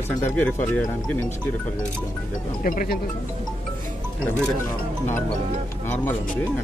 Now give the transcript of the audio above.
సెంటర్కి రిఫర్ చేయడానికి నిమ్స్కి రిఫర్ చేద్దామని చెప్పి. టెంపరేచర్ ఎంత? టెంపరేచర్ నార్మల్ ఉంది.